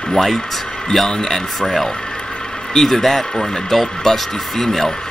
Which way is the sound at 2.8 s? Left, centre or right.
Centre.